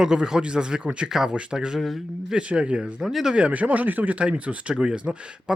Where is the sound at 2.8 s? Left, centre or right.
Right.